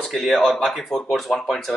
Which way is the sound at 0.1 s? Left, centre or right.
Centre.